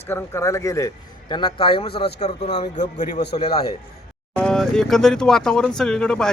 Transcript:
राजकारण करायला गेले त्यांना कायमच राजकारणातून आम्ही गप घरी बसवलेला आहे. एकंदरीत वातावरण सगळीकडे.